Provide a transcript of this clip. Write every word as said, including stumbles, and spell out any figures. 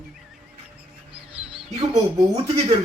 이거 뭐, 뭐 어떻게 될.